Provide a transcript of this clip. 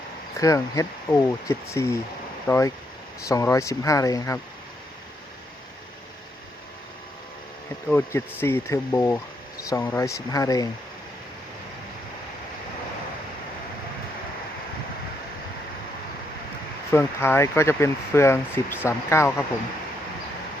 เครื่อง HO 74 100 215 แรงครับ HO 74 เทอร์โบ 215 แรง เฟืองท้ายก็จะเป็นเฟือง 1039 ครับผม